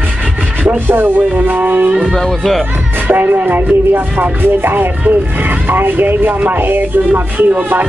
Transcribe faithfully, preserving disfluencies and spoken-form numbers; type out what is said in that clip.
What's up with it, man? What's up, what's up? Say, man, I give y'all project. I had put, I gave y'all my address, my P O box.